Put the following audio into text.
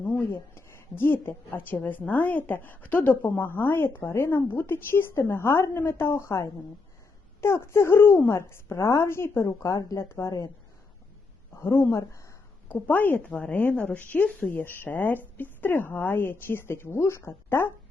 Діти, а чи ви знаєте, хто допомагає тваринам бути чистими, гарними та охайними? Так, це грумер, справжній перукар для тварин. Грумер купає тварин, розчісує шерсть, підстригає, чистить вушка та